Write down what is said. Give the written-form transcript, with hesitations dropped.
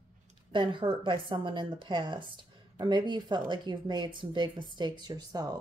been hurt by someone in the past, or maybe you felt like you've made some big mistakes yourself.